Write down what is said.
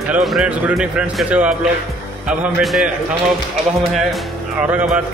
Hello friends, good evening friends, कैसे हो आप लोग? अब हम हैं औरंगाबाद।